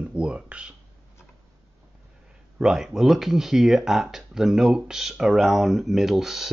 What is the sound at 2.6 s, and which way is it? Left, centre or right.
Speech, centre.